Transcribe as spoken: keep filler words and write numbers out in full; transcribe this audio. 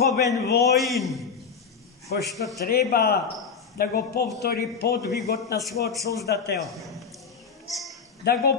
Духовен воин, кој што треба да го повтори подвигот на својот Создател, да го